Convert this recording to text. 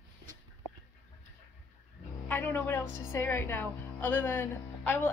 I don't know what else to say right now other than I will